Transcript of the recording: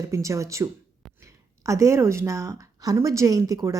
జరిపించవచ్చు. అదే రోజున హనుమ జయంతి కూడా.